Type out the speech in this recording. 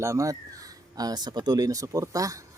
Salamat sa patuloy na suporta.